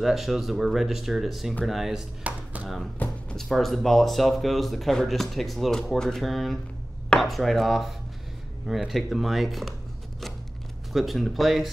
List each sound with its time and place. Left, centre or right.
0.0 s speech: centre
2.2 s a sound: centre
3.0 s music: left
3.3 s speech: centre
10.9 s speech: centre